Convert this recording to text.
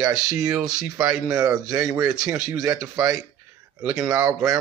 Got Shields. She fighting January 10th. She was at the fight, looking all glamorous.